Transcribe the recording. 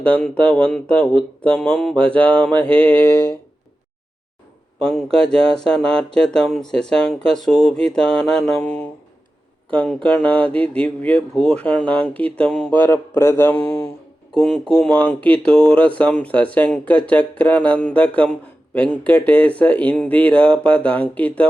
దంతవంత ఉత్తమం భజామహే. పంకజాసనార్చితం శశాంకశోభితాననం కంకణాదిదివ్యభూషణాంకితం వరప్రదం కుంకుమాంకితోరసం సశంఖచక్రనందకం వెంకటేశ ఇందిరాపదాంకితం.